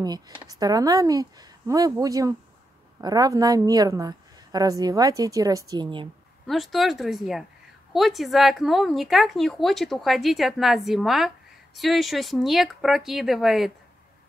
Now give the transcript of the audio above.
Сторонами мы будем равномерно развивать эти растения. Ну что ж, друзья, хоть и за окном никак не хочет уходить от нас зима, все еще снег прокидывает.